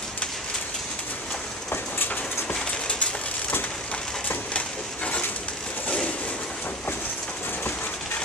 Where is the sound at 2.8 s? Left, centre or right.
Left.